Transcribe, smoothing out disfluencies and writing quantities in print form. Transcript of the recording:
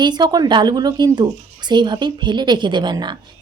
এই সকল ডালগুলো কিন্তু সেইভাবেই ফেলে রেখে দেবেন না।